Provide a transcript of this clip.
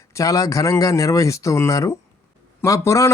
చాలా ఘనంగా నిర్వహిస్తూ ఉన్నారు. మా పురాణ.